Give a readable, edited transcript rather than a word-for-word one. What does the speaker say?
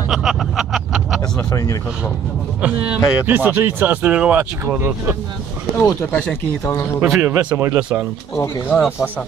Ezen a felé nyílik az a Nem. Helyett a Biztos így szállsz meg a másik oldalon. Volt többesen kinyitva az oldalon. Figyelj, veszem, majd leszállunk. Oké, nagyon fasza.